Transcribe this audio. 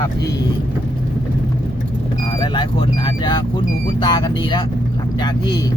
ที่ หลายๆ คนอาจจะคุ้นหูคุ้นตากันดีแล้ว หลังจากที่